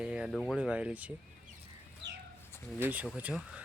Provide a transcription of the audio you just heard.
આ ડુંગળી વાયેલી છે, તમે જોઈ શકો છો.